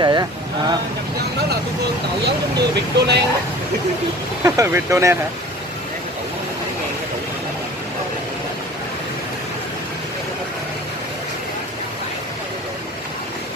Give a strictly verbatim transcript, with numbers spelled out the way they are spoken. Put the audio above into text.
Vậy á. À. Đó là tôi Phương cậu giống giống như Việt Donen. Việt Donen hả?